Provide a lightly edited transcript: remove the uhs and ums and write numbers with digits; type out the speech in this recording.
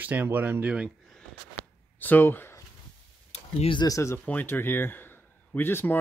Understand what I'm doing. So use this as a pointer here. We just mark.